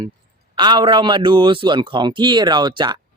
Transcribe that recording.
เอาเรามาดูส่วนของที่เราจะ